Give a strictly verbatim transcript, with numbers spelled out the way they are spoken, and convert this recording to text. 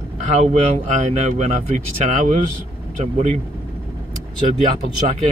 How will I know when I've reached ten hours? Don't worry. So the Apple tracker.